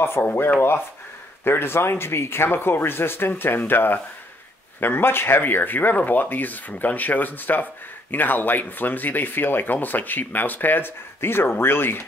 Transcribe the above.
Off or wear off. They're designed to be chemical resistant, and they're much heavier. If you've ever bought these from gun shows and stuff, you know how light and flimsy they feel, like almost like cheap mouse pads. These are really